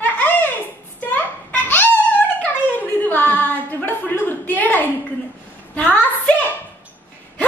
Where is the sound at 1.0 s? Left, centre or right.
Left.